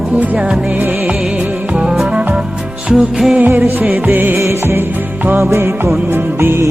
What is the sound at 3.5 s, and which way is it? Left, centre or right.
Music, right.